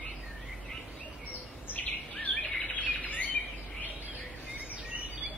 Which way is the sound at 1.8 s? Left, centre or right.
Left.